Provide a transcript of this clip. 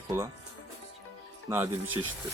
Olan nadir bir çeşittir.